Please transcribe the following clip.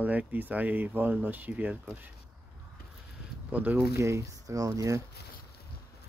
Polegli za jej wolność i wielkość. Po drugiej stronie.